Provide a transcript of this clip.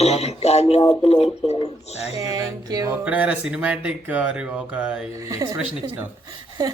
Congratulations. Thank you, thank you. ఒక్కడే cinematic ఒక expression ఇచ్చినావు.